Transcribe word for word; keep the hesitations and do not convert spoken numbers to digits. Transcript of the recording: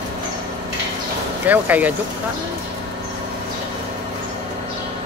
Kéo cây ra chút đó.